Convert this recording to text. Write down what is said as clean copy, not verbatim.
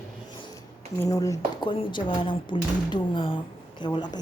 Minul kuan siya ba ng pulido nga kay wala pa.